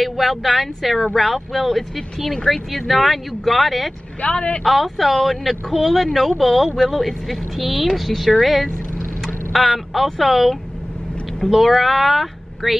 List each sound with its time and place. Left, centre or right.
0.0 s speech: centre
4.2 s speech: left
4.6 s speech: centre